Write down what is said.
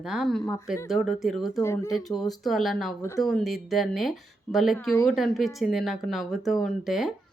మా పెద్దోడు తిరుగుతూ ఉంటే చూస్తూ అలా నవ్వుతూ ఉంది ఇద్దరిని. భలే క్యూట్ అనిపించింది నాకు నవ్వుతూ ఉంటే.